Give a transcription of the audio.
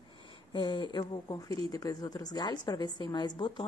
Eu vou conferir depois os outros galhos para ver se tem mais botões.